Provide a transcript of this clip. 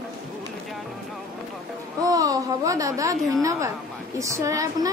অ' হ'ব দাদা, ধন্যবাদ। ঈশ্বৰে আপোনাক।